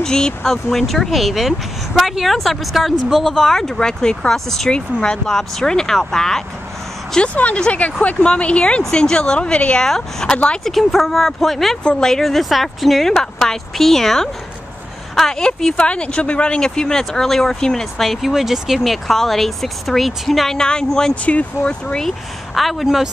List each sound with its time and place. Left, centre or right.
0.0 s speech: centre
7.3 s speech: left
9.8 s speech: centre
10.3 s speech: left
10.6 s speech: centre
11.8 s speech: centre
18.0 s speech: centre
21.1 s speech: left
22.0 s speech: centre